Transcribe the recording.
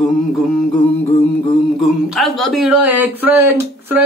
Gum gum gum gum gum gum. X-ray.